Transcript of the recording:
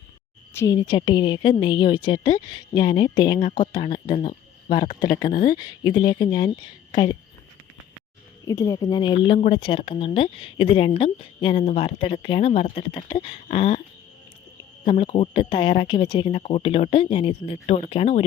ചീനിച്ചട്ടിയിലേക്ക് നെയ്യ് ഒഴിച്ചിട്ട് ഞാൻ തേങ്ങാക്കൊത്താണ് ഇതൊന്ന് വറുത്തെടുക്കുന്നത്. ഇതിലേക്ക് ഞാൻ എള്ളും കൂടെ ചേർക്കുന്നുണ്ട്. ഇത് രണ്ടും ഞാനൊന്ന് വറുത്തെടുക്കുകയാണ്. വറുത്തെടുത്തിട്ട് ആ നമ്മൾ കൂട്ട് തയ്യാറാക്കി വെച്ചിരിക്കുന്ന കൂട്ടിലോട്ട് ഞാനിതൊന്ന് ഇട്ട് കൊടുക്കുകയാണ്. ഒരു